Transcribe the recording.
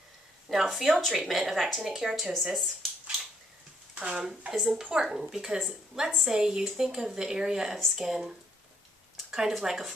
Now, field treatment of actinic keratosis is important because let's say you think of the area of skin kind of like a